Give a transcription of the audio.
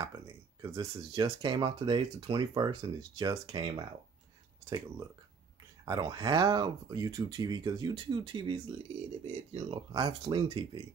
Happening, because this is just came out today. It's the 21st, and it's just came out. Let's take a look. I don't have YouTube TV because YouTube TV is a little bit, you know, I have Sling TV.